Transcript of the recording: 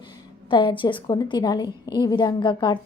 తయారు చేసుకొని తినాలి. ఈ విధంగా.